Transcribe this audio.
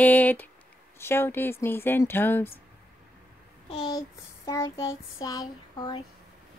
Head, shoulders, knees and toes. Head, shoulders, and horse.